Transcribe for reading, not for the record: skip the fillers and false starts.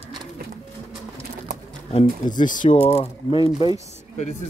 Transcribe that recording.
And is this your main base? So this is